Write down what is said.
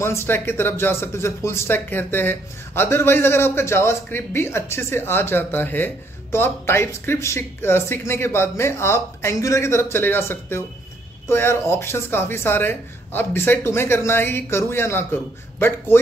Stack की तरफ जा सकते हो, जिसे फुल स्टैक कहते हैं। अदरवाइज अगर आपका जावास्क्रिप्ट भी अच्छे से आ जाता है तो आप टाइपस्क्रिप्ट सीखने के बाद में आप एंगुलर की तरफ चले जा सकते हो। तो यार ऑप्शंस काफी सारे हैं, आप डिसाइड तुम्हें करना है कि करूँ या ना करूँ, बट कोई।